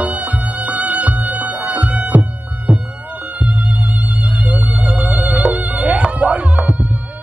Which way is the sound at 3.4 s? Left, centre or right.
Right.